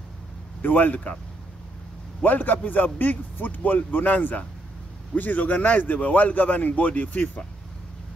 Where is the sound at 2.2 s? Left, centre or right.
Left.